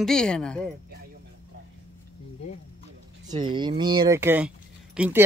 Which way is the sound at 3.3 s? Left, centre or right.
Centre.